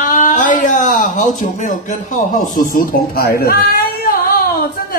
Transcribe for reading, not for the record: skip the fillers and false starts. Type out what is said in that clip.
哎呀，好久没有跟浩浩叔叔同台了。哎呦，真的。